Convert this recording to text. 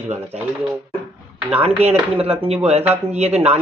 गाना चाहिए जो नान के मतलब वो ऐसा ये तो नान।